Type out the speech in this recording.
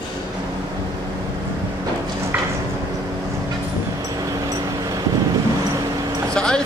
So I